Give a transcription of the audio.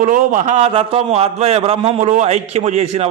మహాతత్వము అద్వయ బ్రహ్మములు ఐక్యము చేసిన.